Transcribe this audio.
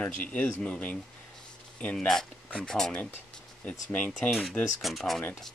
Energy is moving in that component. It's maintained this component.